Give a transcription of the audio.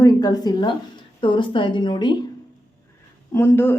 Wrinkles ಇಲ್ಲ. ತೋರಿಸ್ತಾ ಇದ್ದೀನಿ ನೋಡಿ. ಮುಂದೆ.